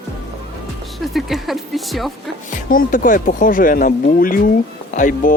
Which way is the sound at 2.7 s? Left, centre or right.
Left.